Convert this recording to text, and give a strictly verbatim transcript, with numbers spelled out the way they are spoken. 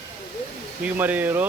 మీకు మరి రోజు.